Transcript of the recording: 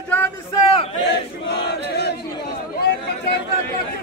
जानिसार। कौन बचाएगा?